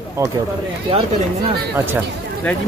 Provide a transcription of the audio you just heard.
Okay okay. तैयार करेंगे ना। अच्छा। रेडी।